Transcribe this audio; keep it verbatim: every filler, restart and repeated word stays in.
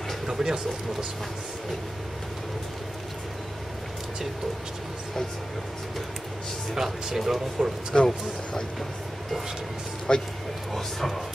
ガブリアスを戻します。チルッと引きます。はい。から試練ドラゴンコールも使います。はい。と引きます。はい。